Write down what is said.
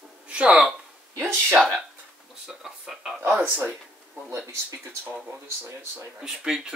Shut up. You shut up. Honestly, won't let me speak at all. Honestly, it's like You speak.